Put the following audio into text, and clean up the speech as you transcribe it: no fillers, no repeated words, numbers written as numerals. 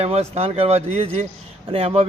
એમાં સ્નાન કરવા જઈએ છીએ અને એમાં.